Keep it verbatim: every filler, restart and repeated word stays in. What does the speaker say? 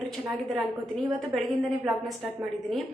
ಚೆನ್ನಾಗಿದ್ದೀರಾ ಅನ್ಕೋತೀನಿ. ಇವತ್ತು ಬೆಳಗಿಂದನೇ ವ್ಲಾಗ್ನ ಸ್ಟಾರ್ಟ್ ಮಾಡಿದ್ದೀನಿ.